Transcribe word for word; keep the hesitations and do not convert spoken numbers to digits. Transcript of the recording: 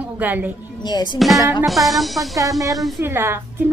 Ugali. Na, Yes, hindi lang ako. na parang pagka meron sila,